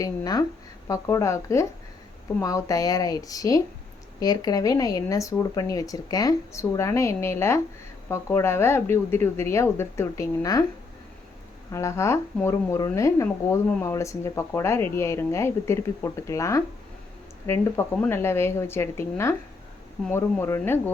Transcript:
பக்கோடாவுக்கு இப்போ மாவு தயாராகிடுச்சு. ஏற்கனவே நான் எண்ணெய் சூடு பண்ணி வச்சுருக்கேன். சூடான எண்ணெயில் பக்கோடாவை அப்படியே உதிரி உதிரியாக உதிர்த்து விட்டிங்கன்னா அழகாக மொறு மொறுன்னு நம்ம கோதுமை மாவில் செஞ்ச பக்கோடா ரெடி ஆயிருங்க. இப்போ திருப்பி போட்டுக்கலாம். ரெண்டு பக்கமும் நல்லா வேக வச்சு எடுத்திங்கன்னா மொறு மொறுன்னு.